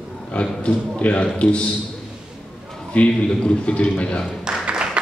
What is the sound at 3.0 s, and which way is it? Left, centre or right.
A man's voice, left.